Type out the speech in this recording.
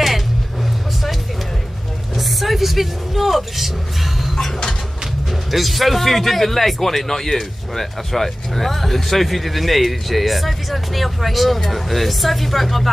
What's Sophie doing? Sophie's been knobbed. It was Sophie who did the leg, wasn't it? Not you. Wasn't it? That's right. What? And Sophie did the knee, didn't she? Yeah. Sophie's had a knee operation. Yeah. Sophie broke my back.